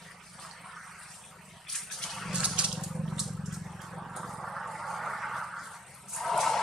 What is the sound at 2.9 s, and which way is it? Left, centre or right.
Vehicle, centre.